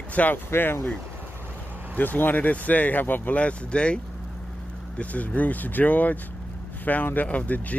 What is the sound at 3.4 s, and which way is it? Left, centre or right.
Speech, left.